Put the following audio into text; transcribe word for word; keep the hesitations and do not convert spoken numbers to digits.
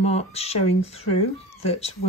Marks showing through that were.